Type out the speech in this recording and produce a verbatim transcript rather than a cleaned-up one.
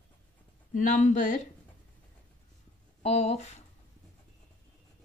Number of.